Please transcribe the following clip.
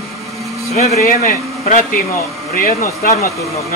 Sve vrijeme pratimo vrijednost armaturnog.